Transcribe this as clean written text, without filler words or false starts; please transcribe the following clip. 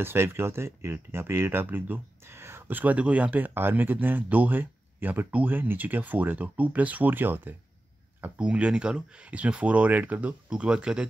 5 क्या होता है 8, यहाँ पे 8 आप लिख दो। उसके बाद देखो यहाँ पे आर में कितना है, 2 है, यहाँ पे 2 है, नीचे क्या 4 है, तो 2 प्लस 4 क्या होता है, आप 2 उंगलियाँ निकालो, इसमें 4 और ऐड कर दो, 2 के बाद क्या होता है?